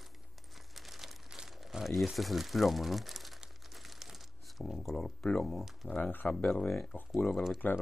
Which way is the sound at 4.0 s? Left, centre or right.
Centre.